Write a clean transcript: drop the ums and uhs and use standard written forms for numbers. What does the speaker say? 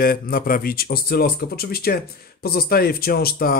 naprawić oscyloskop. Oczywiście pozostaje wciąż ta